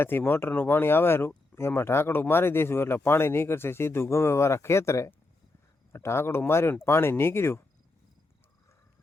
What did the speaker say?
ત્યાંથી મોટરનું પાણી આવેલું, એમાં ઢાંકણું મારી દઈશું એટલે પાણી નીકળશે સીધું ગમે વાળા ખેતરે. ઢાંકણું માર્યું ને પાણી નીકળ્યું.